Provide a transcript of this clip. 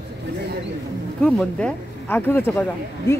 그거 뭔데? 아, 그거 저거다.